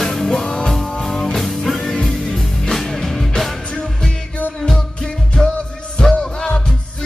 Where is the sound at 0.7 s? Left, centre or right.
Centre.